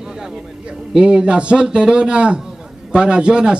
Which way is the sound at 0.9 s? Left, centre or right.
Right.